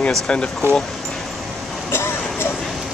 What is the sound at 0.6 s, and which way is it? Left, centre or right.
Speech, right.